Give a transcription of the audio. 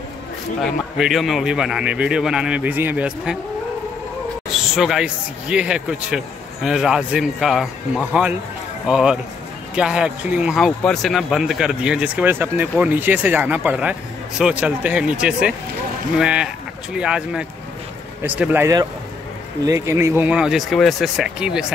हम वीडियो में वो भी बनाने, वीडियो बनाने में बिजी हैं, व्यस्त हैं। सो गाइस ये है कुछ राजिम का माहौल। और क्या है एक्चुअली वहाँ ऊपर से ना बंद कर दिए हैं, जिसकी वजह से अपने को नीचे से जाना पड़ रहा है। सो चलते हैं नीचे से। मैं एक्चुअली आज मैं स्टेबलाइज़र लेके नहीं घूम रहा हूँ, जिसकी वजह से सैकी।